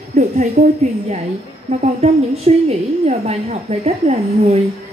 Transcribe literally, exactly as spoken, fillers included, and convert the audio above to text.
Được thầy cô truyền dạy, mà còn trong những suy nghĩ nhờ bài học về cách làm người.